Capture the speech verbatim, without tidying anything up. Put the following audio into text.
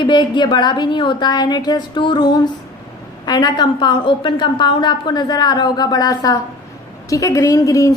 Big, ये बड़ा भी नहीं होता। And it has two rooms and a compound, open compound आपको नजर आ रहा होगा बड़ा सा, ठीक है, ग्रीन ग्रीन।